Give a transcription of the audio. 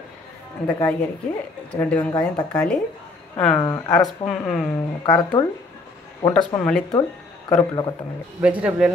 இந்த காய்கறிக்கு 2 வெங்காயம், தக்காளி, அரை ஸ்பூன் காரத்தூள், 1.5 ஸ்பூன் மல்லித்தூள், கருவேப்பிலை, கொத்தமல்லி. வெஜிடபிள்.